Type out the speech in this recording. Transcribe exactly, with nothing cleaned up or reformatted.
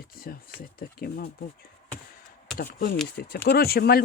Все-таки, мабуть. Так, поміститься. Коротше, малю.